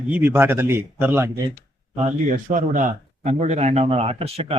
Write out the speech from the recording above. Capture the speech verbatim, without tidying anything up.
ಈ ವಿಭಾಗದಲ್ಲಿ ತರಲಾಗಿದೆ. ಅಲ್ಲಿ ಅಶ್ವಾರೂಢ ಸಂಗೊಳ್ಳಿ ರಾಯಣ್ಣನವರ ಆಕರ್ಷಕ.